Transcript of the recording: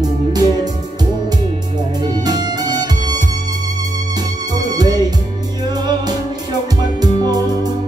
Lên phố gầy, tôi về nhớ trong mắt mong.